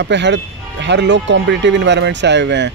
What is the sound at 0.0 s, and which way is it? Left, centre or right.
Speech, right.